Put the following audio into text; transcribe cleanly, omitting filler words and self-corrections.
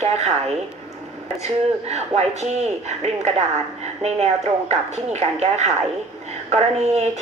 แก้ไข ชื่อไว้ที่ริมกระดาษในแนวตรงกับที่มีการแก้ไข กรณี